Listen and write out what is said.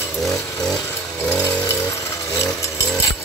(no speech)